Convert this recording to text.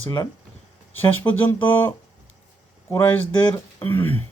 শেষ পর্যন্ত কুরাইশদের।